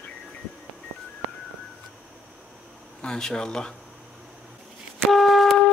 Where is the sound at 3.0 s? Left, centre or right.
Centre.